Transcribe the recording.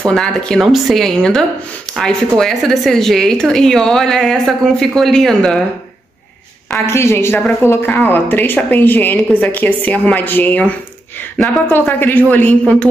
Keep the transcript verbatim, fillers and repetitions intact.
Nada aqui, não sei ainda. Aí ficou essa desse jeito e olha essa como ficou linda. Aqui, gente, dá pra colocar, ó, três papéis higiênicos aqui assim, arrumadinho. Dá pra colocar aqueles rolinhos pontuais.